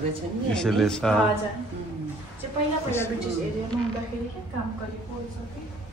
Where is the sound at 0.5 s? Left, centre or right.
Centre.